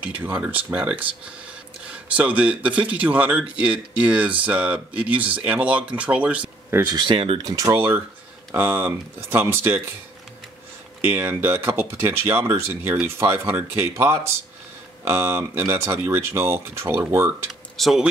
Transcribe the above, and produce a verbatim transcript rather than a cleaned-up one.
fifty-two hundred schematics. So the, the fifty-two hundred, it is uh, it uses analog controllers. There's your standard controller, um, thumbstick, and a couple potentiometers in here, the five hundred K pots, um, and that's how the original controller worked. So what we